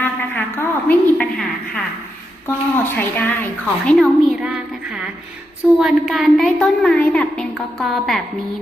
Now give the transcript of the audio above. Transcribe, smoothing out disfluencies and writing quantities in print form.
ากนะคะ ก็ไม่มีปัญหาค่ะ ก็ใช้ได้ขอให้น้องมีรากนะคะ ส่วนการได้ต้นไม้แบบเป็นกอๆแบบนี้